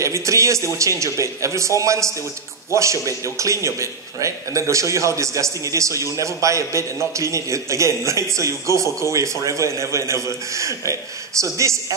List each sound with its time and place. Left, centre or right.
0.0 s a man's voice: right